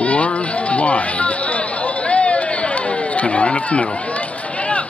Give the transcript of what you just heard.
Four wide. It's kind of right up the middle.